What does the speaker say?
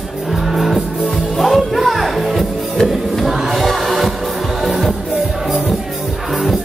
Okay!